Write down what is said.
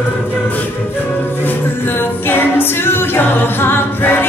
Look into your heart, pretty.